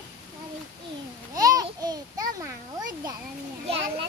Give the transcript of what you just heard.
Hari ini itu mau jalan-jalan.